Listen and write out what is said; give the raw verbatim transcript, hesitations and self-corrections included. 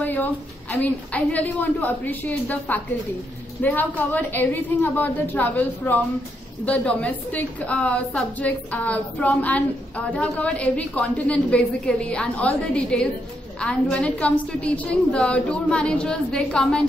Here, I mean, I really want to appreciate the faculty. They have covered everything about the travel from the domestic uh, subjects, uh, from and uh, they have covered every continent basically and all the details. And when it comes to teaching, the tour managers, they come and